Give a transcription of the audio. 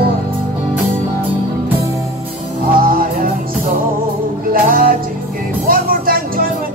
I am so glad you came. One more time, join with